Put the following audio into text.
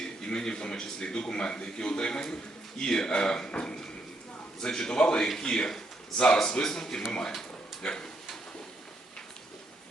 І мені в тому числі документи, які отримані, і зачитувала, які зараз висновки ми маємо. Дякую.